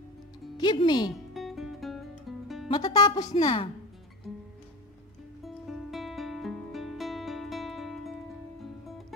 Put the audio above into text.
Give me. Matatapos na.